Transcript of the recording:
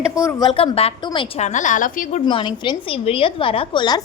Welcome back to my channel. All of you good morning friends. ఈ video ద్వారా కోలార్.